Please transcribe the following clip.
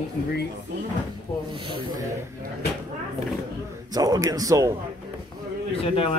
It's all getting sold. You said that.